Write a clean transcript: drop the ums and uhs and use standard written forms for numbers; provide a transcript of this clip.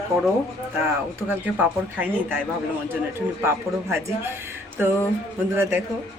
করো। তা ও তো কালকে পাঁপড় খায়নি, তাই ভাবলাম ওর জন্য একটু পাঁপড়ও ভাজি। তো বন্ধুরা দেখো।